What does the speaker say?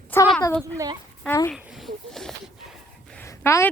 잡았다, 너 술래. 아. 망했.